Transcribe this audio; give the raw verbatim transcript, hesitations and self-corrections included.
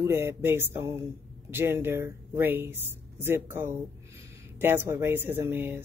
That based on gender, race, zip code. That's what racism is.